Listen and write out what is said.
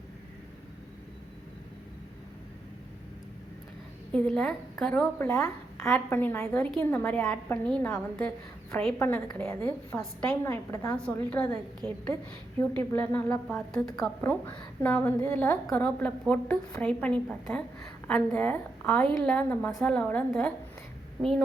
இதில் கருவேப்பிலை ஆட் பண்ணி, நான் இது வரைக்கும் இந்த மாதிரி ஆட் பண்ணி நான் வந்து ஃப்ரை பண்ணது கிடையாது. ஃபஸ்ட் டைம் நான் இப்படி தான் சொல்கிறத கேட்டு யூடியூப்பில் நல்லா பார்த்ததுக்கப்புறம் நான் வந்து இதில் கருவேப்பிலை போட்டு ஃப்ரை பண்ணி பார்த்தேன். அந்த ஆயிலில் அந்த மசாலாவோட அந்த மீன்.